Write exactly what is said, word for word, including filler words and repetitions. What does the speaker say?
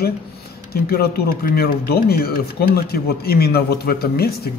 Температуру, к примеру, в доме, в комнате, вот именно вот в этом месте.